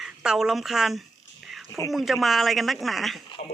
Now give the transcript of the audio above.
เต่ารำคาญ พวกมึงจะมาอะไรกันนักหนา